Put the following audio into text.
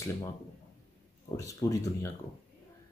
मुस्लिमा को और इस पूरी दुनिया को।